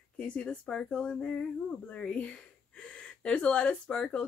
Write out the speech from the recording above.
Can you see the sparkle in there? Ooh, blurry. There's a lot of sparkle